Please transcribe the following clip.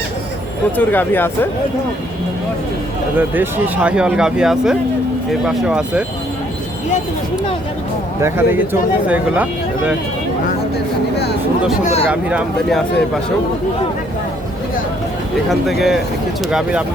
প্রচুর গাভী আছে, দেশি শাহিওয়াল গাভী আছে, এই পাশেও আছে। দেখা দেখি চলতেছে এগুলা। সুন্দর সুন্দর গাভীর আমদানি আছে এই পাশেও। এখান থেকে কিছু গাভীর।